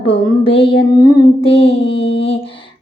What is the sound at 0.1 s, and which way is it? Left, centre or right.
Child singing, left.